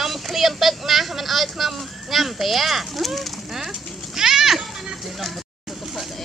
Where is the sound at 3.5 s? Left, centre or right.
Centre.